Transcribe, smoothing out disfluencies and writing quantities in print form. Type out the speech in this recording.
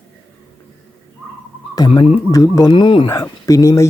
แต่มันอยู่บนนู่นครับปีนี้ไม่